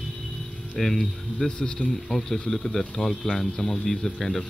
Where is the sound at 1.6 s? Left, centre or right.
Left.